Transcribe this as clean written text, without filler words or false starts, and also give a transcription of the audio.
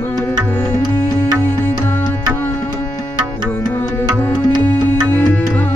তোমার পুরীর গাথা, তোমার বনের।